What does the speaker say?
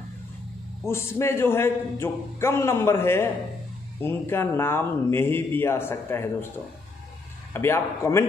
उसमें जो है जो कम नंबर है उनका नाम नहीं भी आ सकता है दोस्तों। अभी आप कमेंट।